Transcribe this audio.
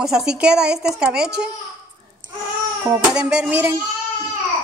Pues así queda este escabeche. Como pueden ver, miren.